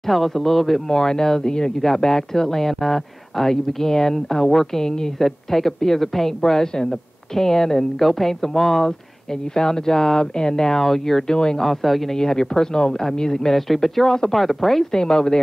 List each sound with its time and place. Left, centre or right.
0.0 s a woman's voice: centre
11.6 s speech: centre
12.1 s a woman's voice: centre
13.6 s speech: centre
15.0 s speech: centre